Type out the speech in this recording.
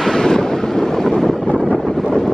(no speech)